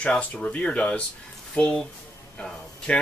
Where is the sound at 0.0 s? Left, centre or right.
Centre.